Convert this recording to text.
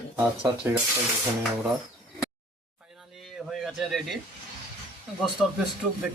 আচ্ছা ঠিক আছে, দেখে নিই আমরা। ফাইনালি হয়ে গেছে রেডি গোস্তর পিসটুক।